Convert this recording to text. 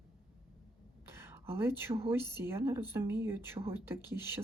Але чогось, я не розумію, чогось такі.